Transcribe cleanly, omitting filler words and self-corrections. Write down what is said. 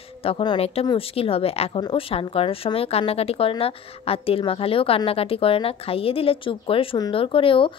তখন অনেকটা মুশকিল হবে। এখন ও স্নান করানোর সময় কান্নাকাটি করে না, আর তেল মাখালেও কান্নাকাটি করে না, খাইয়ে দিলে চুপ করে সুন্দর করে ও।